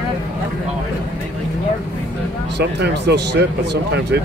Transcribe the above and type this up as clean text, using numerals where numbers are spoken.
Sometimes they'll sit, but sometimes they